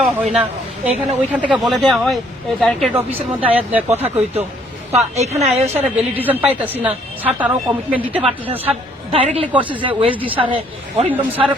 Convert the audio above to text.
হয় না, এখানে ওইখান থেকে বলে দেওয়া হয় ডাইরেক্টরেট অফিসের মধ্যে আয়া কথা কইতো, বা এখানে আয়া sir valid reason পাইতাছি না স্যার, তারাও কমিটমেন্ট দিতে পারতেছে না। স্যার ডাইরেক্টলি করছে যে ওএসডি স্যারে, অরিন্দম স্যারে।